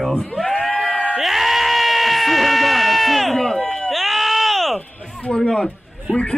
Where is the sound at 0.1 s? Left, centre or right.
Centre.